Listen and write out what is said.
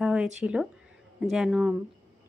হয়েছিল যেন।